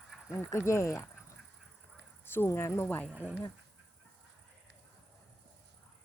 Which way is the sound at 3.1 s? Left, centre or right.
Centre.